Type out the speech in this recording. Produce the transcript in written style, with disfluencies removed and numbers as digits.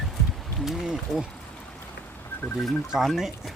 นี่โอ้ ตัวดีเหมือนกันนี่